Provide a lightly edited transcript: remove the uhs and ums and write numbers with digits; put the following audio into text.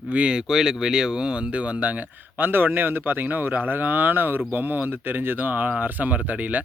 கோயிலுக்கு வெளியவும் வந்து வந்தாங்க. வந்த உடனே வந்து பார்த்திங்கன்னா ஒரு அழகான ஒரு பொம்மை வந்து தெரிஞ்சதும் அரச மரத்தடியில்.